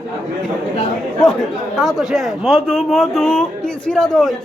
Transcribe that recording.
খাওয়া তো শেষ। মধু মধু। কি সিরা দই?